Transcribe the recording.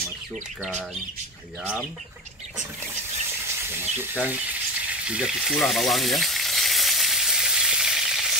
Masukkan ayam. Kita masukkan 3 suku lah bawang ni ya.